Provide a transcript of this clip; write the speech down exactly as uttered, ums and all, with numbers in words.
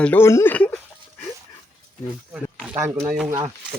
Doon. Yun. Puntahan ko na yung ah,